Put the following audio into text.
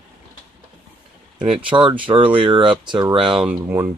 And it charged earlier up to around